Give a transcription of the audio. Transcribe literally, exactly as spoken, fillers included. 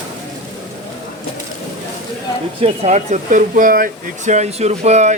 एकशे साठ सत्तर रुपये, एकशे ऐंशी रुपये.